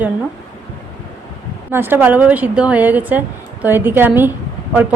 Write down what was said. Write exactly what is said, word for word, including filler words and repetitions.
জন্য। মাছটা ভালোভাবে সিদ্ধ হয়ে গেছে। তো এদিকে আমি অল্প।